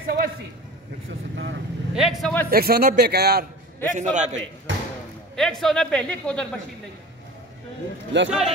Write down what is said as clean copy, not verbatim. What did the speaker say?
180 180 190 का यार। 190 190 लिख उधर मशीन नहीं।